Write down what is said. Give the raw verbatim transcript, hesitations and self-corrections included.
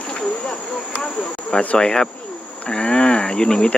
ปลาสอยครับ อ่าอยู่นี่มีแต่